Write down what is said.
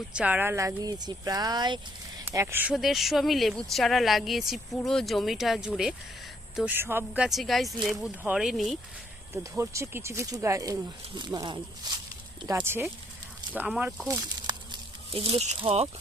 চারা লাগিয়েছি, প্রায় 100-150 আমি লেবুর চারা লাগিয়েছি পুরো জমিটা জুড়ে। তো সব গাছে গাইস লেবু ধরেনি, তো ধরছে কিছু কিছু গাছে। তো আমার খুব এগুলো শখ।